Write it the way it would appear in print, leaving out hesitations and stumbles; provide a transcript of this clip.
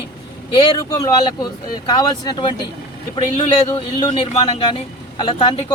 ఏ రూపంలో వాళ్ళకు కావాల్సినటువంటి ఇప్పుడు ఇల్లు లేదు, ఇల్లు నిర్మాణం కానీ, వాళ్ళ తండ్రికి.